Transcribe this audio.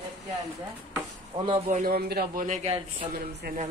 Hep geldi. 10 abone, 11 abone geldi sanırım Senem.